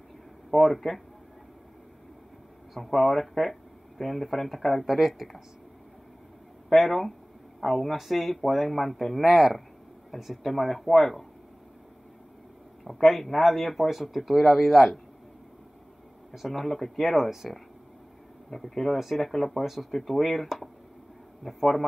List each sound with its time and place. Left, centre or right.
0.5 s speech: centre
2.7 s speech: centre
4.8 s speech: centre
6.7 s speech: centre
12.8 s speech: centre
16.5 s speech: centre
17.3 s speech: centre
18.5 s speech: centre
18.9 s speech: centre
19.2 s speech: centre
19.6 s speech: centre